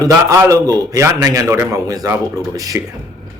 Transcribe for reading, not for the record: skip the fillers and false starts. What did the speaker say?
လူသားအားလုံးကိုဘုရားနိုင်ငံတော်ထဲမှာဝင်စားဖို့အလိုတော်ရှိတယ်။